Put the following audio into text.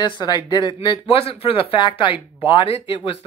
That I did it, and it wasn't for the fact I bought it, it was